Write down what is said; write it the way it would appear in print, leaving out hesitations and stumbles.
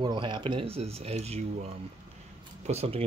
What will happen is as you put something